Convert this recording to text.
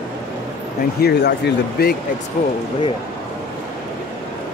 And here is actually the big expo over here.